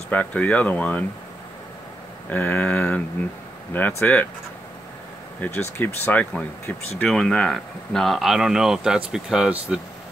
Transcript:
Back to the other one, and that's it. It just keeps cycling, keeps doing that. Now, I don't know if that's because the